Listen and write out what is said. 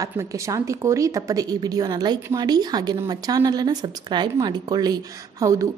ಆತ್ಮಕ್ಕೆ ಶಾಂತಿ ಕೋರಿ ತಪ್ಪದೆ ಈ ವಿಡಿಯೋನ ಲೈಕ್ ಮಾಡಿ, ಹಾಗೆ ನಮ್ಮ ಚಾನಲನ್ನು ಸಬ್ಸ್ಕ್ರೈಬ್ ಮಾಡಿಕೊಳ್ಳಿ. ಹೌದು.